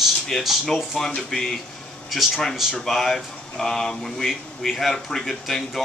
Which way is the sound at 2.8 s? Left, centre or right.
Centre.